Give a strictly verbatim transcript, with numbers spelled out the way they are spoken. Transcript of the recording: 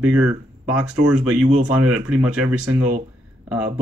Bigger box stores, but you will find it at pretty much every single uh,